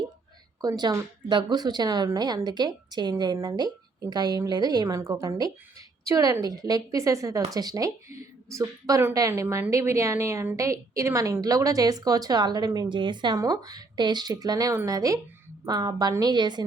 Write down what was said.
కొంచెం దగ్గు సూచనలు ఉన్నాయి, అందుకే చేంజ్ అయిందండి. ఇంకా ఏం లేదు, ఏమనుకోకండి. చూడండి, లెగ్ పీసెస్ అయితే వచ్చేసినాయి. సూపర్ ఉంటాయండి మండి బిర్యానీ అంటే. ఇది మన ఇంట్లో కూడా చేసుకోవచ్చు, ఆల్రెడీ మేము చేసాము, టేస్ట్ ఇట్లనే ఉన్నది. మా బన్నీ చేసింది.